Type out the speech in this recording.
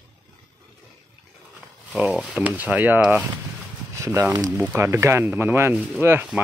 Oh, teman saya sedang buka degan, teman-teman. Wah,